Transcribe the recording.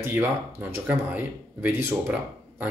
Non gioca mai, vedi sopra.